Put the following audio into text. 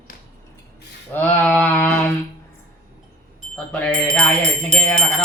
ஓம் தத்புருஷாய வித்மகே.